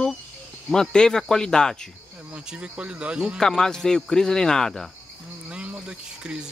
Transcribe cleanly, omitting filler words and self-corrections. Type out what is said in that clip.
Manteve a qualidade. É, mantive a qualidade. Nunca mais veio crise nem nada. Nenhuma das crises.